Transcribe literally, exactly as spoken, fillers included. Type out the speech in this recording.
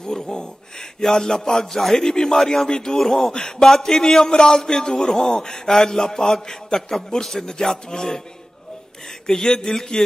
दूर हों। या अल्लाह पाक ज़ाहिरी बीमारियां भी दूर हों, बातिनी अमराज भी दूर हों। या अल्लाह पाक तकब्बुर से निजात मिले कि ये दिल की।